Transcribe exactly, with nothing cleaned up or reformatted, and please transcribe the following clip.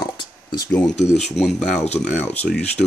It's going through this one thousand out. So you still